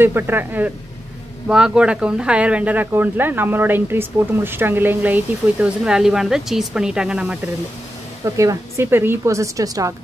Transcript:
இப்போ வாகோட account, higher vendor அக்கௌண்ட்டில் நம்மளோட என்ட்ரிஸ் போட்டு முடிச்சிட்டாங்க இல்லைங்களா? 85,000 வேல்யூவானதை சீஸ் பண்ணிட்டாங்க நம்மகிட்ட இருந்து, ஓகேவா? சரி, இப்போ ரீபோசஸ்டு ஸ்டாக்.